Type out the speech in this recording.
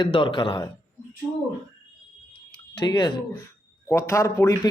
দরকার হয়। প্রচুর। ঠিক আছে, কথার পরিপ্রেক্ষিতে।